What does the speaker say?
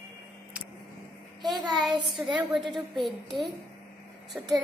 Hey guys, today I'm going to do painting. So till